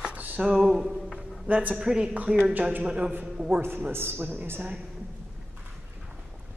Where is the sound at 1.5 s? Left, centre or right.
Right.